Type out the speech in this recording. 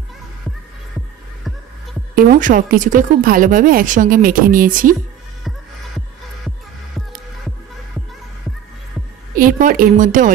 এবং সব কিছুকে খুব ভালোভাবে একসঙ্গে মেখে নিয়েছি। এরপর এর মধ্যে